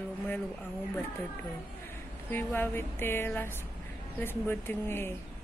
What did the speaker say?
Melu angumbar dada. Kuwi wawite les bodinge.